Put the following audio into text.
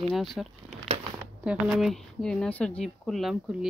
Green হাউসের। তো এখন আমি গ্রিন হাউসের জিপ খুললাম, খুলি।